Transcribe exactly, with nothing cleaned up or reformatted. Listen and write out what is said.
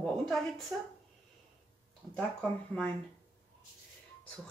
Ober- Unterhitze. Und da kommt mein